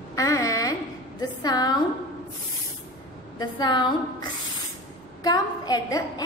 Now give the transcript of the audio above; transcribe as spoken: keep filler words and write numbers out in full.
And the sound S, the sound S comes at the